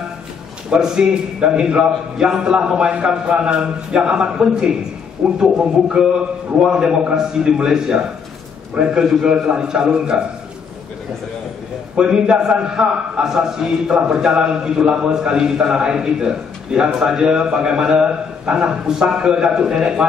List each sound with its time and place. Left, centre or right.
0.7 s a man's voice: centre
6.6 s a man's voice: centre
9.0 s a man's voice: centre
12.0 s a man's voice: centre